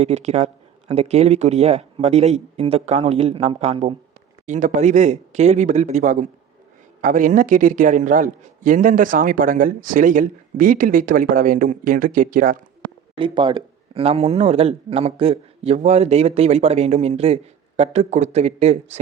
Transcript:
கேட்டிருக்கிறார். அந்த கேள்விக்குரிய பதிலை இந்த காணொளியில் நாம் காண்போம். இந்த பதிவு கேள்வி பதில் பதிவாகும். அவர் என்ன கேட்டிருக்கிறார் என்றால், எந்தெந்த சாமி படங்கள், சிலைகள் வீட்டில் வைத்து வழிபட வேண்டும் என்று கேட்கிறார். வழிபாடு. நம் முன்னோர்கள் நமக்கு எவ்வாறு தெய்வத்தை வழிபட வேண்டும் என்று கற்றுக் கொடுத்துவிட்டு.